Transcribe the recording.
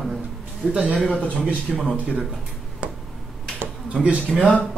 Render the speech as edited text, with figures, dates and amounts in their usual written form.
일단 얘를 갖다 전개시키면 어떻게 될까? 전개시키면?